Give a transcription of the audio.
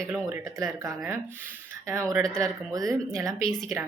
ஒரு இடத்துல இருக்காங்க. ஒரு இடத்துல இருக்கும்போது எல்லாம் பேசிக்கிறாங்க.